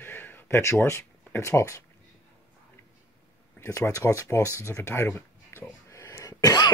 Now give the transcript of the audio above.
That's yours. It's false. That's why it's called false sense of entitlement. So.